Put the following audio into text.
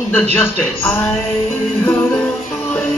The justice. I heard a voice.